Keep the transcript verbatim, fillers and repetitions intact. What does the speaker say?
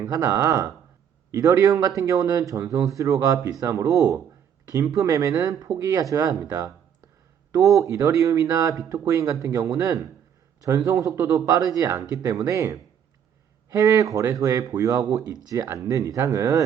하나 이더리움 같은 경우는 전송 수수료가 비싸므로 김프 매매는 포기하셔야 합니다. 또 이더리움이나 비트코인 같은 경우는 전송 속도도 빠르지 않기 때문에 해외 거래소에 보유하고 있지 않는 이상은.